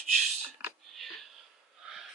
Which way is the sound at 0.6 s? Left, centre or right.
Right.